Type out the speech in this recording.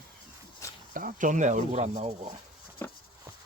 딱 좋네. 얼굴 안 나오고.